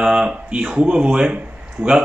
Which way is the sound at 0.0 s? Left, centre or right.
Right.